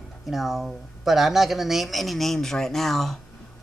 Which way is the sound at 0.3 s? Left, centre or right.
Centre.